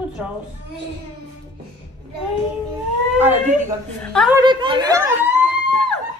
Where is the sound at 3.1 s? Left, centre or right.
Centre.